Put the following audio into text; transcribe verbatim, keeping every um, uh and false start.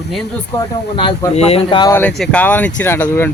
నేను చూసుకోవటం నాది పొరపాటు. ఏం కావాలని కావాలని ఇచ్చిరంట చూడండి.